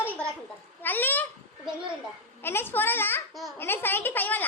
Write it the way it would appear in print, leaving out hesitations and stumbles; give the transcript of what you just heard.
ಬರಾಕಂತ. ಅಲ್ಲಿ. ಬೆಂಗಳೂರಿಂದ. NH 4 ಅಲ್ಲ, NH 75 ಅಲ್ಲ.